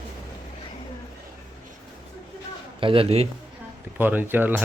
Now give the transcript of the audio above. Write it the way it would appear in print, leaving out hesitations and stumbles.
काय झाले ते फॉरेनच्या लहान.